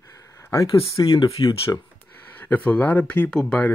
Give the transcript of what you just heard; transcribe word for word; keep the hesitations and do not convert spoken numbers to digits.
I could see in the future, if a lot of people buy the